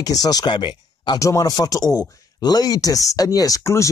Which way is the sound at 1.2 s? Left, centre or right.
Left.